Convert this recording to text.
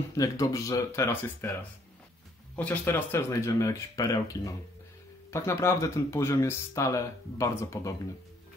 Jak dobrze, że teraz jest teraz. Chociaż teraz też znajdziemy jakieś perełki, no. Tak naprawdę ten poziom jest stale bardzo podobny.